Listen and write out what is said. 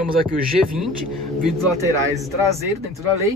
Temos aqui o G20, vidros laterais e traseiro dentro da lei.